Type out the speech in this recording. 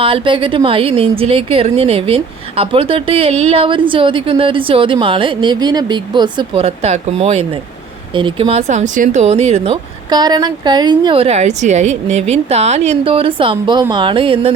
പാൽ പാക്കറ്റുമായി നെഞ്ചിലേക്ക് എറിഞ്ഞ നെവിൻ. അപ്പോൾ തൊട്ട് എല്ലാവരും ചോദിക്കുന്ന ഒരു ചോദ്യമാണ്, നെവിനെ ബിഗ് ബോസ് പുറത്താക്കുമോ എന്ന്. എനിക്കും ആ സംശയം തോന്നിയിരുന്നു. കാരണം കഴിഞ്ഞ ഒരാഴ്ചയായി നെവിൻ താൻ എന്തോ ഒരു സംഭവമാണ് എന്ന